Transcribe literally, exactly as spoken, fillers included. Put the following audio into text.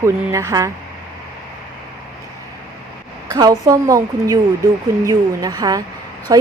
คุณนะคะ เขาเฝ้ามองคุณอยู่ดูคุณอยู่นะคะเขา